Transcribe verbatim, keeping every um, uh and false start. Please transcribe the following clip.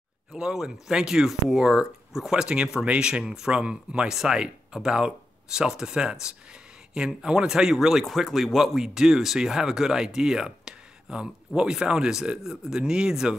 Hello, and thank you for requesting information from my site about self-defense. And I want to tell you really quickly what we do so you have a good idea. Um, what we found is that the needs of